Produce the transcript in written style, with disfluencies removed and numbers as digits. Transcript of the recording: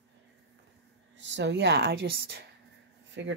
So yeah, I just figured